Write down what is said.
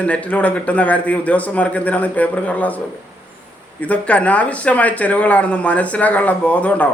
നെറ്റിലൂടെ കിട്ടുന്ന കാര്യത്തിൽ ഈ ഉദ്യോഗസ്ഥന്മാർക്ക് എന്തിനാണ് പേപ്പർ കടലാസൊക്കെ? ഇതൊക്കെ അനാവശ്യമായ ചെലവുകളാണെന്ന് മനസ്സിലാക്കാനുള്ള ബോധം ഉണ്ടാവണം.